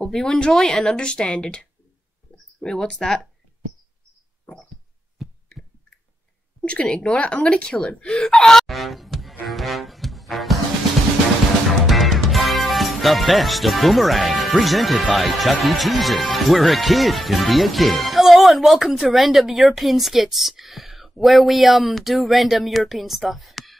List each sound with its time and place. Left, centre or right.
0.0 s a woman's voice: centre
5.2 s heart sounds: centre
6.6 s speech: left; by 9.3 s centre
9.5 s music: centre
11.8 s music: centre
15.1 s speech: centre